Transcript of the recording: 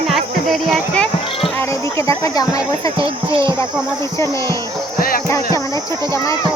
আসতে দেরি আছে। আর এদিকে দেখো জামাই বসেছে, যে দেখো আমার পিছনে, এটা হচ্ছে আমাদের ছোট জামাই। তো।